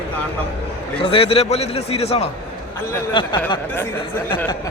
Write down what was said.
കാണണം, please. ഹൃദയത്തിലെ പോലെ ഇതിലും സീരിയസ് ആണോ? അല്ലല്ല, ഒട്ടും സീരിയസ് അല്ല.